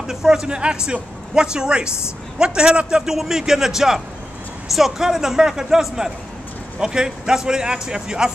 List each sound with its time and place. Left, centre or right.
0.0 s a man's voice: centre